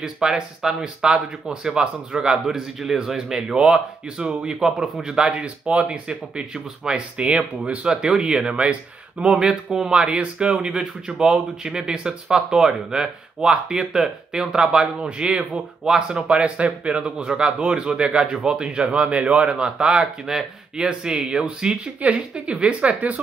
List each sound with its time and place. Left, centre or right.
0.0 s a man's voice: centre
5.4 s speech: right
7.2 s speech: right
15.8 s a man's voice: centre
16.3 s speech: right